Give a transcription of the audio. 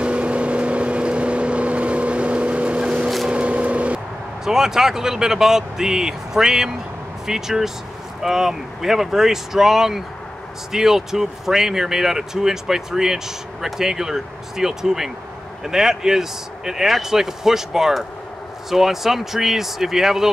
So I want to talk a little bit about the frame features. We have a very strong steel tube frame here made out of 2-inch by 3-inch rectangular steel tubing, and it acts like a push bar. So on some trees, if you have a little